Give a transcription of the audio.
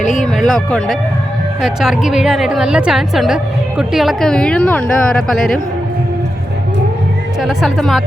ചെളിയും വെള്ളമൊക്കെ ഉണ്ട്. ചറുക്കി വീഴാനായിട്ട് നല്ല ചാൻസ് ഉണ്ട്. കുട്ടികളൊക്കെ വീഴുന്നുണ്ട് വേറെ പലരും. ചില സ്ഥലത്ത് മാത്രം.